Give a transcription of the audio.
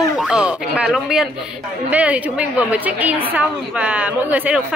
Ở Thạch Bàn Long Biên. Bây giờ thì chúng mình vừa mới check in xong và mỗi người sẽ được.